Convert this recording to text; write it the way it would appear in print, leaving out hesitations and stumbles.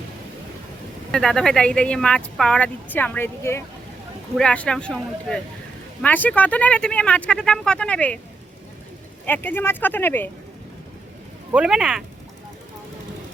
দাদাভাই দাঁড়িয়ে দাঁড়িয়ে মাছ পাওয়ারা দিচ্ছে, আমরা এদিকে ঘুরে আসলাম সমুদ্রে। মাসি কত নেবে তুমি? এই মাছ কাটার দাম কত নেবে? 1 কেজি মাছ কত নেবে বলবে না?